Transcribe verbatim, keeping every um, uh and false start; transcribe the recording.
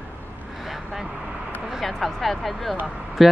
凉饭，我不想炒菜，太热了。不要。